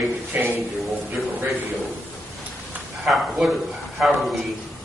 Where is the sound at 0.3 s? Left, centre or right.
Right.